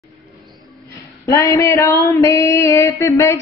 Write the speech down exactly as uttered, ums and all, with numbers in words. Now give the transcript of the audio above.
Blame it on me if it makes